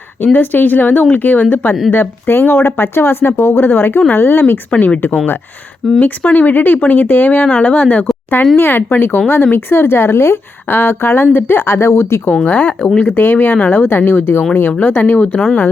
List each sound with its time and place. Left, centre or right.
0.3 s a woman's voice: left
4.7 s speech: left
6.0 s speech: left
8.5 s a woman's voice: left
12.5 s speech: left
13.0 s speech: left
13.9 s a woman's voice: left